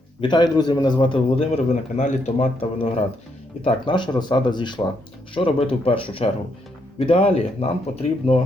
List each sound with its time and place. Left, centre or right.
0.2 s a man's voice: centre